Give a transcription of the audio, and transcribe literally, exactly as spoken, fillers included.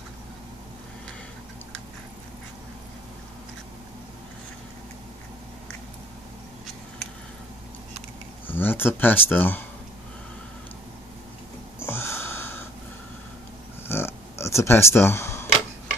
And that's a pastel. Uh, that's a pastel.